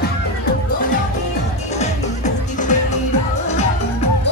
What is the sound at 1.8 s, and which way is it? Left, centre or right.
Music, centre.